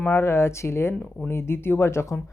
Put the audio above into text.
ছিলেন, উনি দ্বিতীয়বার যখন।